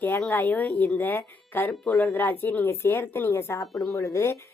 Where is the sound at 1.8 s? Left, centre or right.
Centre.